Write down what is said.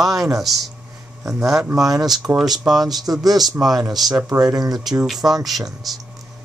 Minus. And that minus corresponds to this minus, separating the two functions.